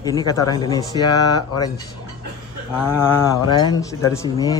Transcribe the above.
Ini kata orang Indonesia orange. Ah, orange dari sini.